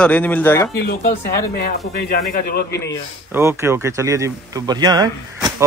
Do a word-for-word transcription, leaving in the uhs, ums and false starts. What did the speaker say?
Range मिल जाएगा। आपकी local शहर में है, आपको कहीं जाने का जरूरत भी नहीं है। ओके ओके, चलिए जी, तो बढ़िया है।